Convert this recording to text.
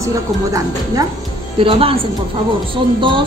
A ir acomodando, ¿ya? Pero avancen, por favor, son dos.